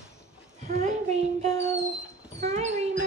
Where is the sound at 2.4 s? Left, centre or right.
Right.